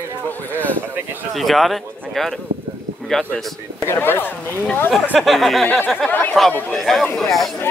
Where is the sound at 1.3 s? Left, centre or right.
Centre.